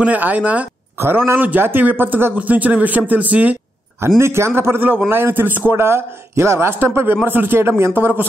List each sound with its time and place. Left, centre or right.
0.0 s speech: centre
0.9 s a man's voice: right
4.2 s a man's voice: right